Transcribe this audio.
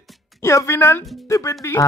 Y al final te perdí.